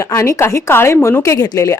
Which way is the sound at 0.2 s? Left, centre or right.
Left.